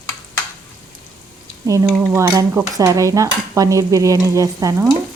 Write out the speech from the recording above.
నేను వారానికి ఒకసారైనా పన్నీర్ బిర్యానీ చేస్తాను.